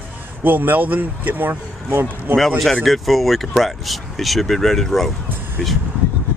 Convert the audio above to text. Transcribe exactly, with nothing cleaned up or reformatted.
Will Melvin get more? More, more Melvin's had a good full week of practice. He should be ready to roll. He's